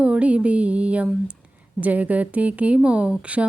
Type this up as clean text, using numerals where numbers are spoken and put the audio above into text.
బియ్యం జగతికి మోక్షం.